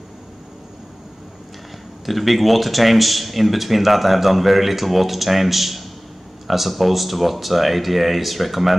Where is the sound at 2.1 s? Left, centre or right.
Centre.